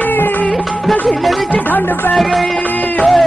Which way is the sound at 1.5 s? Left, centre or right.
Left.